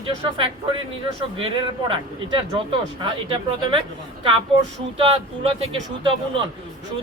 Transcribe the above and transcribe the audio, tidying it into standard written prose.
নিজস্ব ফ্যাক্টরির নিজস্ব গেরের প্রোডাক্ট। এটা প্রথমে কাপড় সুতা তুলা থেকে সুতা বুনন।